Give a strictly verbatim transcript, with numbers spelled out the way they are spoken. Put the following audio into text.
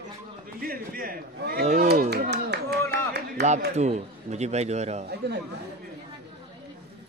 O love to Mujib ভাই ধর।